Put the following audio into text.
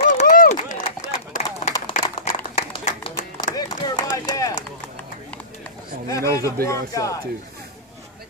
Victor Vidal. Oh man, that was a big onslaught too.